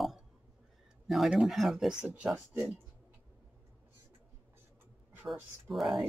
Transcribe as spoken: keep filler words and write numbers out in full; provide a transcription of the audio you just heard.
Now I don't have this adjusted for a spray.